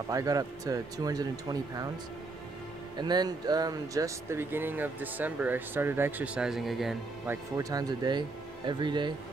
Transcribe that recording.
I got up to 220 pounds. And then just the beginning of December, I started exercising again, like 4 times a day, every day.